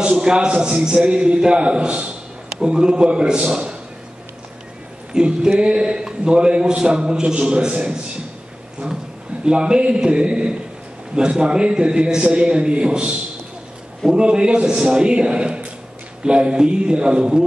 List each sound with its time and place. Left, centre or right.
0.0 s a man's voice: centre
5.1 s a man's voice: right
9.4 s a man's voice: right
14.1 s a man's voice: right